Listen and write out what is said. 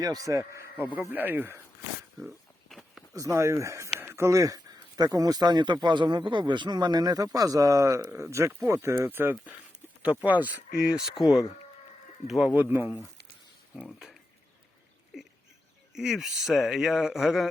Я все обробляю, знаю, коли в такому стані топазом обробиш, ну, в мене не топаз, а джекпот, це топаз і скор, два в одному. От. І все. Я